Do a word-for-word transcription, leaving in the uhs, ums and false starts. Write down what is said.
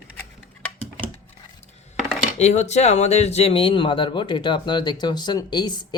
এই হচ্ছে আমাদের যে মেইন মাদারবোর্ড, এটা আপনারা দেখতে পাচ্ছেন এইচ।